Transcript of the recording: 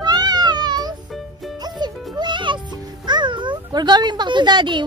We're going back to Daddy.